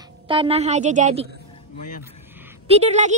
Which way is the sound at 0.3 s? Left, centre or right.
Centre.